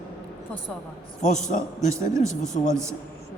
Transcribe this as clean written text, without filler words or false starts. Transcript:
Fossa ovalis. Fossa gösterebilir misin fossa ovalis'i?